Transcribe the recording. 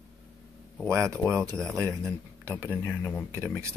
We'll add the oil to that later and then dump it in here and then we'll get it mixed